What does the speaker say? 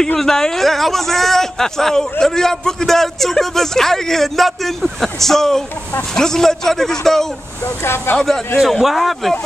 You was not here? Yeah, I wasn't here. So, none of y'all Brooklyn Attitude members, I ain't hear nothing. So, just to let y'all niggas know, I'm not there. So what happened?